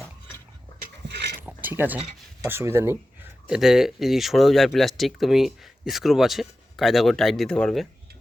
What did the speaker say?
ঠিক আছে, অসুবিধা নেই। এতে যদি সরেও যায় প্লাস্টিক, তুমি স্ক্রুপ আছে, কায়দা করে টাইট দিতে পারবে।